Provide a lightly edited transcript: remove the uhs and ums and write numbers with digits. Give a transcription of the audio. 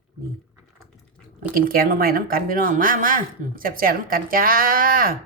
นี่ มากินแกงหน่อไม้นำกันพี่น้อง มา มา แซ่บๆ นำกันจ้า